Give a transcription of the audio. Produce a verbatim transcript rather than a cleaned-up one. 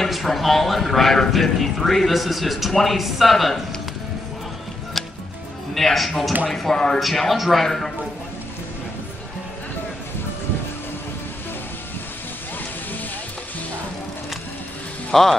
From Holland, rider fifty-three. This is his twenty-seventh National twenty-four hour Challenge, rider number one. Hi.